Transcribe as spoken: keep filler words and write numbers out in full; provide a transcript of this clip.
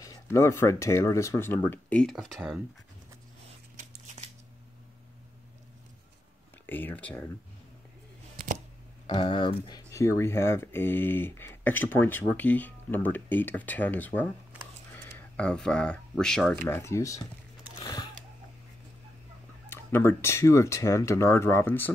Another Fred Taylor. This one's numbered eight of ten. eight of ten. Um, here we have a extra points rookie, numbered eight of ten as well, of uh, Rishard Matthews. Number two of ten, Denard Robinson.